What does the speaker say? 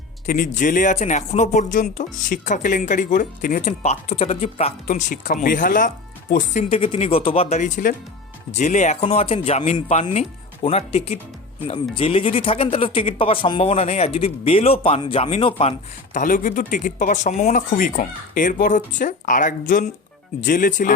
তিনি জেলে আছেন এখনও পর্যন্ত শিক্ষা কেলেঙ্কারি করে। তিনি হচ্ছেন পার্থ চ্যাটার্জি, প্রাক্তন শিক্ষামন্ত্রী। বেহালা পশ্চিম থেকে তিনি গতবার দাঁড়িয়েছিলেন, জেলে এখনও আছেন, জামিন পাননি। ওনার টিকিট, জেলে যদি থাকেন তাহলে টিকিট পাওয়ার সম্ভাবনা নেই, আর যদি বেলও পান, জামিনও পান, তাহলেও কিন্তু টিকিট পাওয়ার সম্ভাবনা খুবই কম। এরপর হচ্ছে আর একজন জেলে ছিলেন।